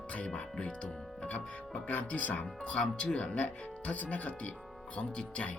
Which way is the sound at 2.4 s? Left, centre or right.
Left.